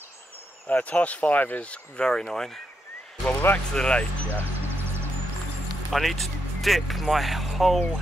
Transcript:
Task 5 is very annoying. Well, we're back to the lake, yeah. I need to dip my whole